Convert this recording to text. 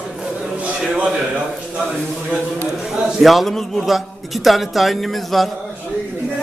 Şey var ya, iki tane yumurta. Yağlımız burada. İki tane tahinlimiz var.